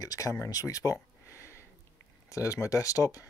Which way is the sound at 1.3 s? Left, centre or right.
Left.